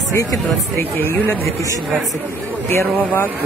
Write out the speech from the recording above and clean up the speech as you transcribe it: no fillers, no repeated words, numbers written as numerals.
Свете 23 июля 2021 года.